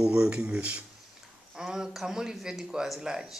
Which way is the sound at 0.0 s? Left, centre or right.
Centre.